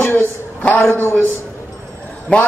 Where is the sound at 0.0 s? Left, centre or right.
Left.